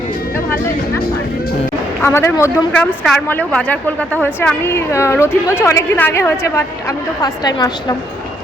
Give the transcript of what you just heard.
আমাদের মধ্যমগ্রাম স্টার মলেও বাজার কলকাতা হয়েছে। আমি রথিন বলছে অনেকদিন আগে হয়েছে, বাট আমি তো ফার্স্ট টাইম আসলাম।